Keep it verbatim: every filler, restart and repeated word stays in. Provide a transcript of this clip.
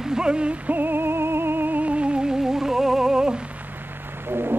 Sventura.